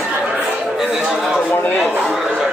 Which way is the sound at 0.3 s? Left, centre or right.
Centre.